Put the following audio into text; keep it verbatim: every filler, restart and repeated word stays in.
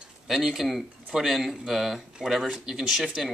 Then you can put in the whatever, you can shift in.